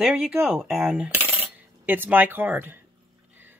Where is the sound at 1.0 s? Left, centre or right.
Right.